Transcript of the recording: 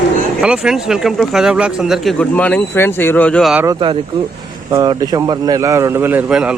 Hello friends, welcome to Khaja blogs. అందరికీ good morning friends. ఈరోజు 6వ తారీఖు డిసెంబర్ నెల 2024.